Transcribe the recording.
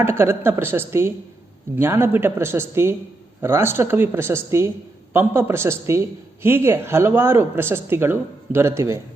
ಕರ್ನಾಟಕ ರತ್ನ ಪ್ರಶಸ್ತಿ, ಜ್ಞಾನಪೀಠ ಪ್ರಶಸ್ತಿ, ರಾಷ್ಟ್ರಕವಿ ಪ್ರಶಸ್ತಿ, ಪಂಪ ಪ್ರಶಸ್ತಿ, ಹೀಗೆ ಹಲವಾರು ಪ್ರಶಸ್ತಿಗಳು ದೊರೆತಿವೆ.